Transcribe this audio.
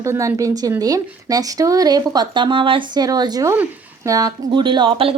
అనిపించింది. నెక్స్ట్ రేపు కొత్త అమావాస్య రోజు గుడి లోపలికి.